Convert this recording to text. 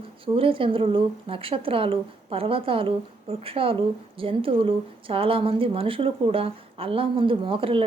సూర్యచంద్రులు, నక్షత్రాలు, పర్వతాలు, వృక్షాలు, జంతువులు, చాలామంది మనుషులు కూడా అల్లా ముందు మోకరిల్లడం.